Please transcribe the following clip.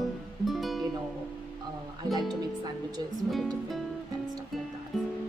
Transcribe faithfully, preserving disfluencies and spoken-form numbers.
You know, uh, I like to make sandwiches for the tiffin and stuff like that.